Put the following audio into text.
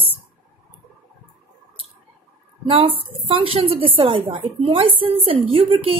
Now, functions of the saliva. It moistens and lubricates.